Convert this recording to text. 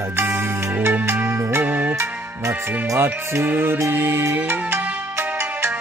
祇園の夏祭り。